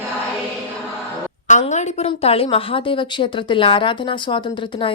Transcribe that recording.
അങ്ങാടിപ്പുറം തളി മഹാദേവ ക്ഷേത്രത്തിൽ ആരാധനാ സ്വാതന്ത്ര്യത്തിനായി.